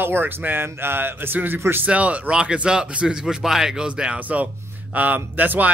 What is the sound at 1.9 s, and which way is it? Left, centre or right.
Speech, centre.